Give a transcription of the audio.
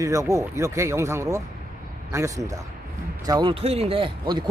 드리려고 이렇게 영상으로 남겼습니다. 자, 오늘 토요일인데 어디.